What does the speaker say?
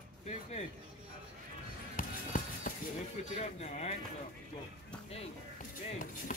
Same thing. Yeah, let's switch it up now, all right? So go bang, bang.